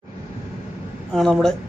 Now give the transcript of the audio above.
ആണ് നമ്മുടെ.